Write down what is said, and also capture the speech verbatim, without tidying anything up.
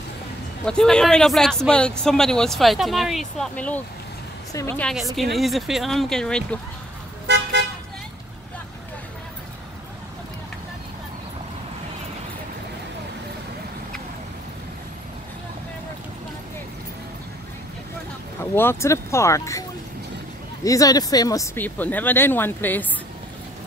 What you red up like somebody was fighting? Tamari slap me, look. So me can't get skin easy for you. I'm getting red though. I walk to the park. These are the famous people. Never in one place.